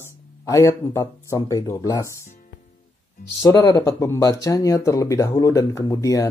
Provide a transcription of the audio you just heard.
ayat 4 sampai 12. Saudara dapat membacanya terlebih dahulu dan kemudian